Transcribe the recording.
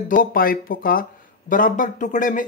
दो पाइपों का बराबर टुकड़े में।